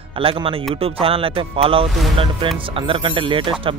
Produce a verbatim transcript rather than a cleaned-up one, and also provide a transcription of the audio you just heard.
అలాగే మన YouTube channel అయితే ఫాలో అవుతూ ఉండండి ఫ్రెండ్స్. అందరికంటే లేటెస్ట్.